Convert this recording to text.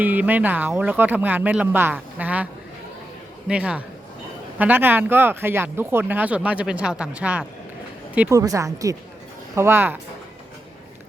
ไม่หนาวแล้วก็ทำงานไม่ลำบากนะคะ นี่ค่ะ พนักงานก็ขยันทุกคนนะคะ ส่วนมากจะเป็นชาวต่างชาติ ที่พูดภาษาอังกฤษ เพราะว่า